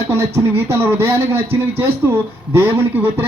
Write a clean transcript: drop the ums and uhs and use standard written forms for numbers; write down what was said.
నచ్చినవి, తన హృదయానికి నచ్చినవి చేస్తూ దేవునికి వ్యతిరేక.